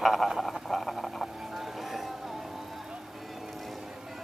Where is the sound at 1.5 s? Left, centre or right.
Centre.